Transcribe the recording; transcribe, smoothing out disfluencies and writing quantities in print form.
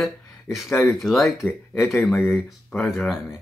И ставить лайки этой моей программе.